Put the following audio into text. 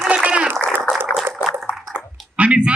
करा. आम्ही.